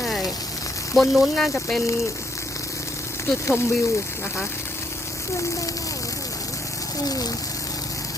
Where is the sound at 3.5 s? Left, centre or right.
Left.